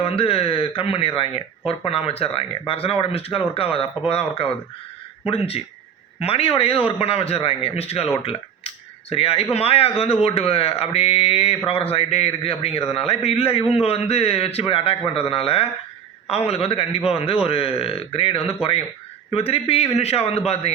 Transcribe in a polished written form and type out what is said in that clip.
வந்து கம் பண்ணிடுறாங்க, ஒர்க் பண்ணாமல் வச்சிடுறாங்க. இப்போ அர்ச்சனாவோட missed call work ஆகாது, அப்பப்போ தான் ஒர்க் ஆகுது, முடிஞ்சுச்சு. மணியோடைய ஒர்க் பண்ணாமல் வச்சிடுறாங்க மிஸ்டு கால் ஓட்டில். சரியா? இப்போ மாயாவுக்கு வந்து ஓட்டு அப்படியே ப்ராக்ரஸ் ஆகிட்டே இருக்குது அப்படிங்கிறதுனால இப்போ இல்லை இவங்க வந்து வச்சு இப்படி அட்டாக் பண்ணுறதுனால அவங்களுக்கு வந்து கண்டிப்பாக வந்து ஒரு கிரேடு வந்து குறையும். இப்போ திருப்பி வினுஷா வந்து பார்த்தீங்க.